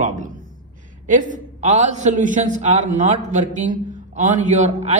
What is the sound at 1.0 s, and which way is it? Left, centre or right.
A woman's voice, right.